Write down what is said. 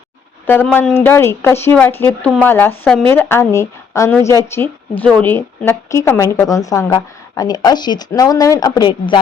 तर मंडळी, कशी वाटली तुम्हाला समीर आणि अनुजाची जोडी? नक्की कमेंट करून सांगा आणि अशीच नवनवीन अपडेट.